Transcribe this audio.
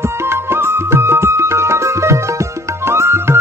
(no speech)